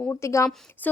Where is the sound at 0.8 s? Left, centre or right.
Left.